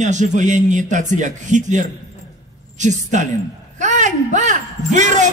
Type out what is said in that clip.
Wojenni tacy jak Hitler czy Stalin. Hańba! Wyrok!